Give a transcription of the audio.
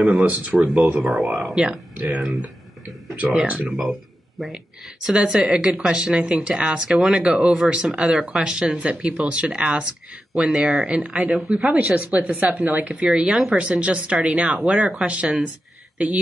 Unless it's worth both of our while. Yeah. And so I'm asking them both. Right. So that's a good question, I think, to ask. I want to go over some other questions that people should ask when they're, and we probably should split this up into, like, if you're a young person just starting out, what are questions that you